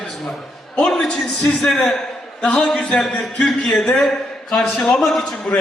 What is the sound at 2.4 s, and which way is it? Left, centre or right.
Speech, left.